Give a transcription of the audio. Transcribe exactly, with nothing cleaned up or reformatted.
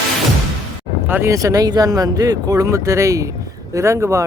பார்த்தீங்கன்னு சொன்னால் இதுதான் வந்து கொழும்புத்துறை இறங்குபாலம்.